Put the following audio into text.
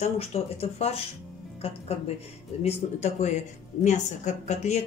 Потому что это фарш, как бы такое мясо, как котлет.